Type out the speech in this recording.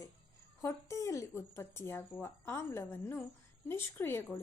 ಹೊಟ್ಟೆಯಲ್ಲಿ ಉತ್ಪತ್ತಿಯಾಗುವ ಆಮ್ಲವನ್ನು ನಿಷ್ಕ್ರಿಯಗೊಳಿಸುತ್ತದೆ.